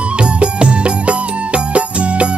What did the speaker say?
(no speech)